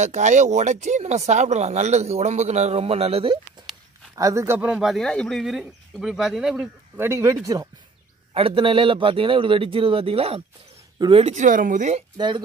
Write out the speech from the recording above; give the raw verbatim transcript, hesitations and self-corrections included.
காயை உடச்சி நம்ம சாப்பிடலாம், நல்லது, உடம்புக்கு நல்ல ரொம்ப நல்லது. அதுக்கப்புறம் பார்த்தீங்கன்னா இப்படி விரி இப்படி பார்த்தீங்கன்னா இப்படி வெடி வெடிச்சிரும். அடுத்த நிலையில் பார்த்தீங்கன்னா இப்படி வெடிச்சிருது பார்த்தீங்களா. இப்படி வெடிச்சிட்டு வரும்போது இந்த எடுக்க.